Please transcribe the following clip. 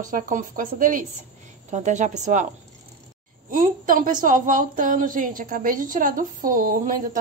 Mostrar como ficou essa delícia. Então, até já, pessoal. Então, pessoal, voltando, gente, acabei de tirar do forno, ainda tá